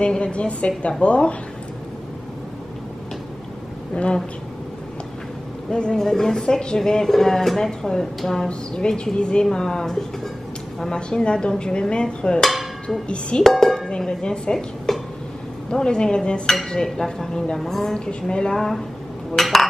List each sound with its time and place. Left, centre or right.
0.0 s dishes: left
1.0 s speech: left
3.9 s dishes: left
5.7 s dishes: left
5.9 s speech: centre
8.5 s speech: left
10.8 s dishes: centre
13.4 s clink: centre
13.8 s dishes: left
16.7 s speech: centre
19.3 s dishes: centre